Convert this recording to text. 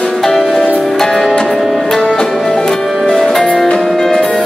(no speech)